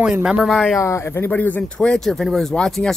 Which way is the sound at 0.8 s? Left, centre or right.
Left.